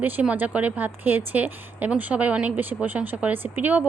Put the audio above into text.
বেশি মজা করে ভাত খেয়েছে এবং সবাই অনেক বেশি প্রশংসা করেছে। প্রিয়।